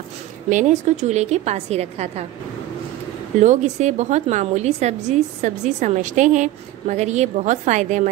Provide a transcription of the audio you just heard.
मैंने इसको चूल्हे के पास ही रखा था। लोग इसे बहुत मामूली सब्ज़ी समझते हैं, मगर ये बहुत फ़ायदेमंद।